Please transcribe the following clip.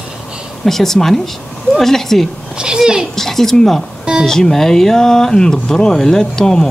ما كتسمعنيش؟ اش لحتي؟ لحتي تما. اجي معايا ندبرو على الطومو.